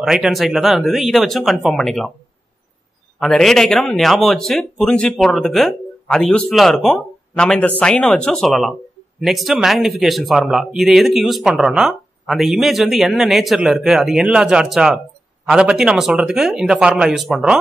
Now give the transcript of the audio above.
Right hand சைட்ல தான் இருந்தது. இதை வச்சும் கன்ஃபார்ம் பண்ணிக்கலாம். அந்த ரே டயக்ராம் ஞாபகம் வச்சு புரிஞ்சு போடுறதுக்கு அது யூஸ்ஃபுல்லா இருக்கும். நம்ம இந்த சைனை வச்சும் சொல்லலாம். Next magnification formula. இதை எதுக்கு யூஸ் பண்றோம்னா அந்த இமேஜ் வந்து என்ன நேச்சர்ல இருக்கு, அது என்லார்ஜ் ஆச்சா, அதை பத்தி நம்ம சொல்றதுக்கு இந்த ஃபார்முலா யூஸ் பண்றோம்.